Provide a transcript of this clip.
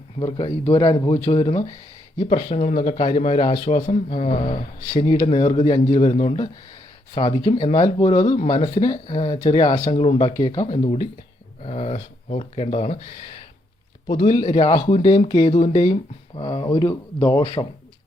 ഇവർക്ക് ഇതുവരെ അനുഭവിച്ചു വരുന്ന ഈ പ്രശ്നങ്ങളിൽ നിന്നൊക്കെ കാര്യമായൊരു ആശ്വാസം ശനിയുടെ നേർഗതി 5-ൽ വരുന്നതുകൊണ്ട് സാധിക്കും. എന്നാൽ പോലും അത് മനസ്സിന് ചെറിയ ആശങ്കകൾ ഉണ്ടാക്കിയേക്കാം എന്നുകൂടി ഓർക്കേണ്ടതാണ്. പൊതുവിൽ രാഹുവിന്റെയും കേതുവിന്റെയും ഒരു ദോഷം.